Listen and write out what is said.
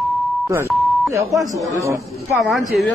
对，这换手就行。办完解约。